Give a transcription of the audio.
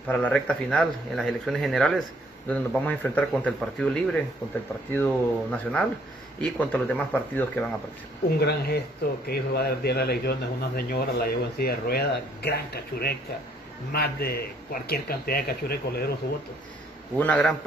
Para la recta final en las elecciones generales, donde nos vamos a enfrentar contra el Partido Libre, contra el Partido Nacional y contra los demás partidos que van a participar. Un gran gesto que hizo el día de las elecciones, una señora la llevó en silla de ruedas, gran cachureca, más de cualquier cantidad de cachurecos le dieron su voto. Una gran